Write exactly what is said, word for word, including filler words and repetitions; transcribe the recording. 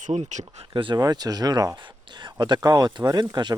Красунчик називається жираф. Отака от тваринка живе.